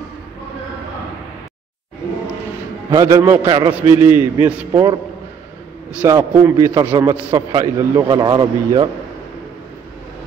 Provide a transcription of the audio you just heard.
هذا الموقع الرسمي لبين سبور. سأقوم بترجمة الصفحة إلى اللغة العربية.